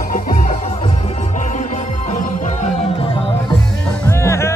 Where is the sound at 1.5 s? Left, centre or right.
Left.